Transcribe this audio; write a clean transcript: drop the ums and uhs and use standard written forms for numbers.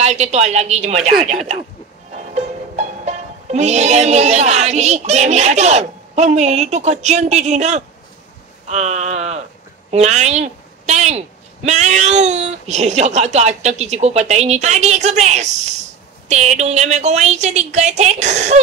डालते तो अलग ही मजा आ जाता। और मेरी तो कच्ची आंटी थी ना। 9 10 मैं हूँ। ये जगह तो आज तक किसी को पता ही नहीं था। एक्सप्रेस तेरे डूंगे मेरे को वहीं से दिख गए थे।